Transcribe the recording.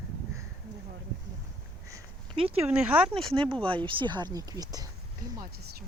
Негарних. Квітів негарних не буває, всі гарні квіти. Кліматіс.